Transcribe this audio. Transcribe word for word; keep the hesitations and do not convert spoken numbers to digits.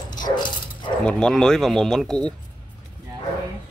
Một món mới và một món cũ.